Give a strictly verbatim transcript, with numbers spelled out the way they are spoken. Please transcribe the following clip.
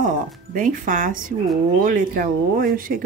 Ó, bem fácil, O, letra O, eu cheguei.